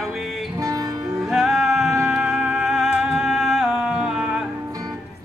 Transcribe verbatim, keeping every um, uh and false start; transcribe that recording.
We lie.